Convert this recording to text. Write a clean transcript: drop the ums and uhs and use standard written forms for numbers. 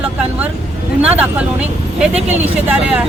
चालकांवर गुन्हा दाखल होणे हे देखील निषेधार्ह आहे.